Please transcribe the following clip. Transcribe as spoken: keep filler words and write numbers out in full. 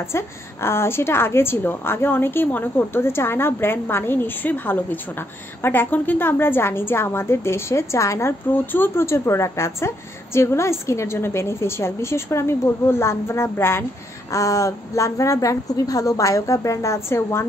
আছে, সেটা আগে ছিল। আগে অনেকেই মনে করতো যে চায়না ব্র্যান্ড মানেই নিশ্চয়ই ভালো কিছু না, বাট এখন কিন্তু আমরা জানি যে আমাদের দেশে চায়নার প্রচুর প্রচুর প্রোডাক্ট আছে যেগুলো স্কিনের জন্য বেনিফিশিয়াল। বিশেষ করে আমি বলবো লানভানা ব্র্যান্ড, লানভানা ব্র্যান্ড খুবই ভালো, বায়োকা ব্র্যান্ড আছে, ওয়ান।